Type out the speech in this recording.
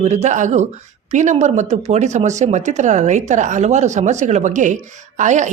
ವಿರುದ್ಧ ಹಾಗೂ P number ಮತ್ತು ಪೋಡಿ ಸಮಸ್ಯೆ ಮತ್ತಿತರ ರೈತರ ಹಲವಾರು ಸಮಸ್ಯೆಗಳ ಬಗ್ಗೆ ಆಯಾ.